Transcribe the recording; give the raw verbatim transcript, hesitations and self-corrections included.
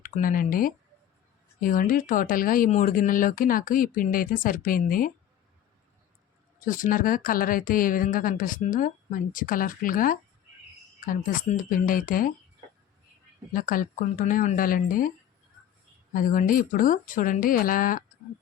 పెట్టుకున్నానండి. ఇదిగోండి, టోటల్గా ఈ మూడు గిన్నెల్లోకి నాకు ఈ పిండి అయితే సరిపోయింది. చూస్తున్నారు కదా, కలర్ అయితే ఏ విధంగా కనిపిస్తుందో, మంచి కలర్ఫుల్గా కనిపిస్తుంది పిండి అయితే. ఇలా కలుపుకుంటూనే ఉండాలండి. అదిగోండి, ఇప్పుడు చూడండి ఎలా.